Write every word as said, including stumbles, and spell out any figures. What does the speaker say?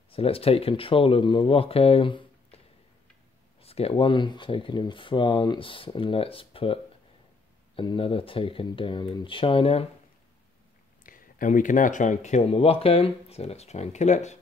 So let's take control of Morocco. Let's get one token in France, and let's put another token down in China. And we can now try and kill Morocco. So let's try and kill it.